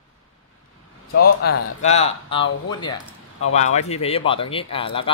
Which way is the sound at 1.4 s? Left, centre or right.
Left.